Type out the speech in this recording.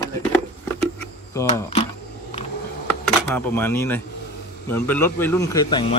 ก็ ภาพประมาณนี้เลย เหมือนเป็นรถวัยรุ่นเคยแต่งมา